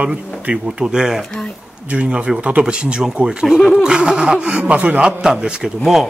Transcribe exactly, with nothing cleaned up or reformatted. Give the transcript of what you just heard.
るっていうことで、はい、じゅうにがつようか、例えば真珠湾攻撃の日だとかまあそういうのあったんですけども。